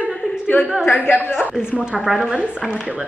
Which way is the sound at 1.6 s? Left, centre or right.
Centre.